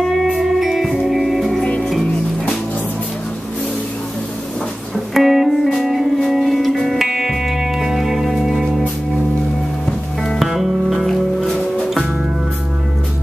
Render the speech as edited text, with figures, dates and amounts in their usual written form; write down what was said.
(no speech)